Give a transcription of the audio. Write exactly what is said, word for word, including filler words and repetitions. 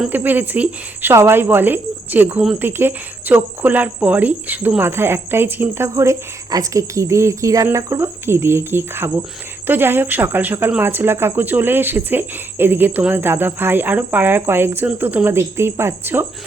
জানতে পেরেছি সবাই বলে যে ঘুম থেকে চোখ খোলার পরই শুধু মাথায় একটাই চিন্তা ঘোরে, আজকে কী দিয়ে কী রান্না করব, কী দিয়ে কী খাবো। তো যাই হোক, সকাল সকাল মাছলা কাকু চলে এসেছে। এদিকে তোমার দাদা ভাই আরও পাড়ার কয়েকজন তো তোমরা দেখতেই পাচ্ছ।